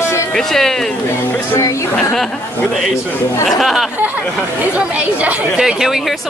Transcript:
Christian! Christian. Where are you from? We're the Asian. He's from Asia. Okay, can we hear some?